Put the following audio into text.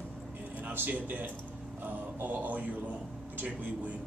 And I've said that all year long, particularly when